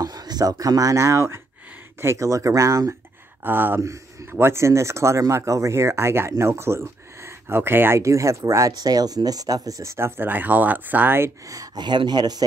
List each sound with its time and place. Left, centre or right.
0.0 s speech: right
3.4 s speech: right
3.8 s a man's voice: right
4.3 s speech: right
8.0 s speech: right
9.9 s speech: right
11.4 s speech: right